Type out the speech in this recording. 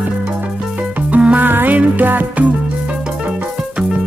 Main dadu.